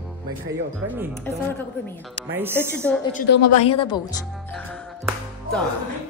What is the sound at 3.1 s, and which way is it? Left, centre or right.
Speech, left.